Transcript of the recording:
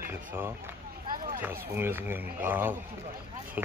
해서 자, 송혜 선생님과.